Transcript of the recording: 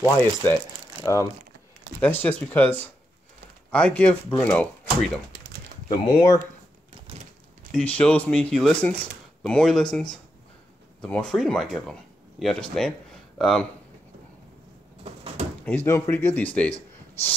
Why is that? That's just because I give Bruno freedom. The more he shows me he listens, the more he listens, the more freedom I give him. You understand? He's doing pretty good these days.